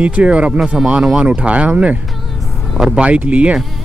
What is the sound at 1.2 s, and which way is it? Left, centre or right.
Speech, right.